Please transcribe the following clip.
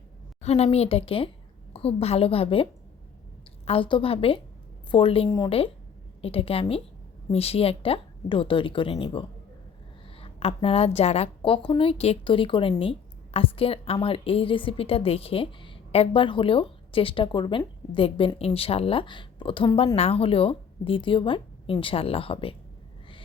এখন আমি এটাকে খুব ভালোভাবে আলতোভাবে ফোল্ডিং মোডে এটাকে আমি মিশিয়ে একটা ডো তৈরি করে নিব। আপনারা যারা কখনোই কেক তৈরি করেননি, আজকের আমার এই রেসিপিটা দেখে একবার হলেও চেষ্টা করবেন, দেখবেন ইনশাল্লাহ প্রথমবার না হলেও দ্বিতীয়বার ইনশাল্লাহ হবে।